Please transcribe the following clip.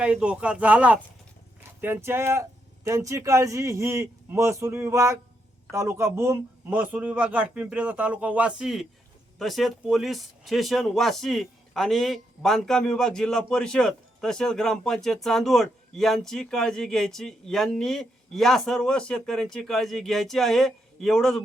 काही धोका झालाच त्यांची काळजी ही महसूल विभाग तालुका भूम, महसूल विभाग घाटपिंपरीचा तालुका वाशी, तसेच पोलीस स्टेशन वाशी आणि बांधकाम विभाग जिल्हा परिषद तसेच ग्रामपंचायत चांदवड यांची काळजी घ्यायची, यांनी या सर्व शेतकऱ्यांची काळजी घ्यायची आहे. एवढंच.